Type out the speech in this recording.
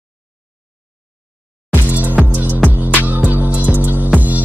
(no speech)